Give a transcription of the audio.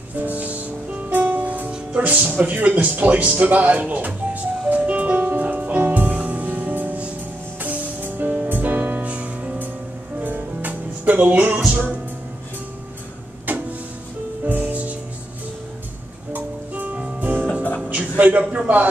There's some of you in this place tonight. You've been a loser. But you've made up your mind.